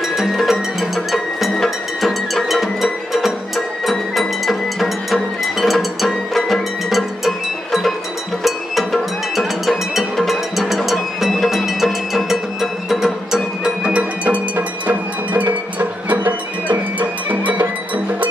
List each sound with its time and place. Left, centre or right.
0.4 s music: centre
13.8 s music: right